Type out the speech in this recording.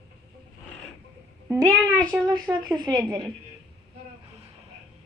Bir an açılırsa küfür ederim.